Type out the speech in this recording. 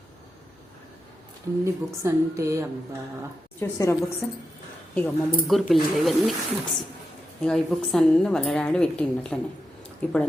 ఎన్ని బుక్స్ అంటే అబ్బా, చూసారా బుక్స్? ఇక మా ముగ్గురు పిల్లలు ఇవన్నీ బుక్స్. ఇక ఈ బుక్స్ అన్నీ వాళ్ళ డాడీ పెట్టిండు అట్లనే. ఇప్పుడు.